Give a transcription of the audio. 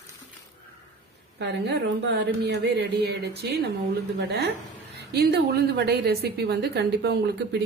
பாருங்க, ரொம்ப அருமையாவே ரெடி ஆயிடுச்சு நம்ம உளுந்து வடை. இந்த உளுந்து வடை ரெசிபி வந்து கண்டிப்பா உங்களுக்கு.